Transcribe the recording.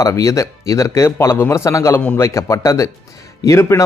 பரவியது. இதற்கு பல விமர்சனங்களும் முன்வைக்கப்பட்டது. இருப்பினும்